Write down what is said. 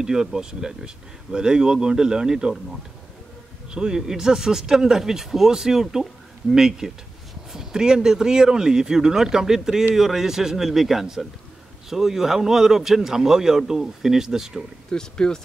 Your post-graduation, whether you are going to learn it or not. So it's a system that which forces you to make it. 3 and 3 year only. If you do not complete 3 year, your registration will be cancelled. So you have no other option. Somehow you have to finish the story. To spill.